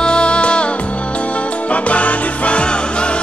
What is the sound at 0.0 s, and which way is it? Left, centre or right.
Music, left.